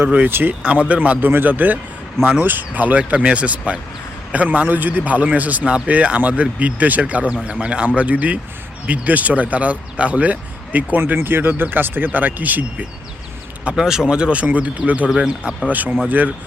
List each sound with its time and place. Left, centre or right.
0.3 s speech: right
0.6 s a man's voice: right
11.0 s speech: right
13.7 s a man's voice: centre; by 15.1 s right
15.1 s speech: centre
15.6 s speech: right